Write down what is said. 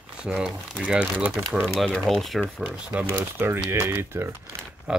So if you guys are looking for a leather holster for a Snubnose 38 or a